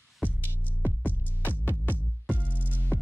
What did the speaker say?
(no speech)